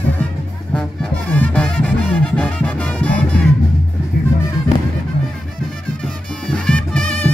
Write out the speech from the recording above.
Todos somos parte de San José.